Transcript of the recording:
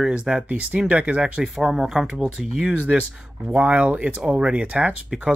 Is that the Steam Deck is actually far more comfortable to use this while it's already attached because